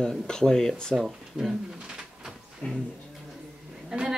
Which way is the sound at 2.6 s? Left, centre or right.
Left.